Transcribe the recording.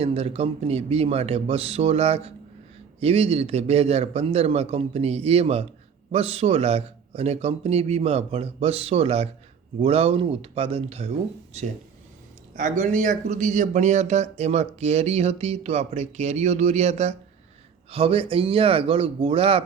અંદર કંપની બી માટે 200 લાખ. એવી જ રીતે 2015માં કંપની એમાં 200 લાખ અને કંપની બીમાં પણ 200 લાખ ગોળાઓનું ઉત્પાદન થયું છે. આગળની આકૃતિ જે ભણ્યા હતા એમાં કેરી હતી, તો આપણે કેરીઓ દોર્યા હતા. હવે અહીંયા આગળ ગોળા.